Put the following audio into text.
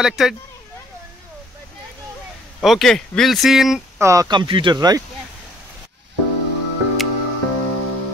Collected? Okay, we'll see in computer, right? Yes.